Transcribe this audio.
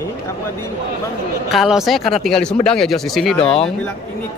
Apa di Bandung? Kalau saya karena tinggal di Sumedang ya jelas di sini dong. Bilang ini.